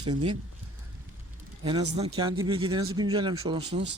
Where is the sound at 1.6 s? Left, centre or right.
Centre.